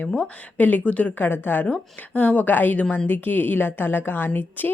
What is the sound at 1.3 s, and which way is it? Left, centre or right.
Speech, left.